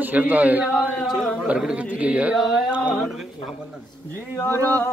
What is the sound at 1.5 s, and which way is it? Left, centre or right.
Speech, centre.